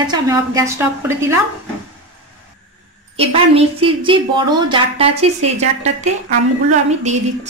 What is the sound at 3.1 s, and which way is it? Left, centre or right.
A woman's voice, centre.